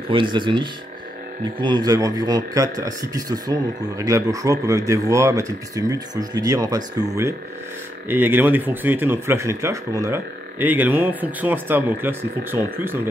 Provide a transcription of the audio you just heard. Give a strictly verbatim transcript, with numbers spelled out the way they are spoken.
Provient des États-Unis. Du coup, vous avez environ quatre à six pistes son, donc réglable au choix. On peut mettre des voix, mettre une piste mute, il faut juste lui dire en fait ce que vous voulez. Et il y a également des fonctionnalités, donc flash and clash, comme on a là. Et également fonction instable, donc là c'est une fonction en plus. Donc.